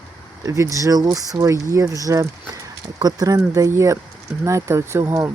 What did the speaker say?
Віджило своє вже, котре не дає, знаєте, оцього.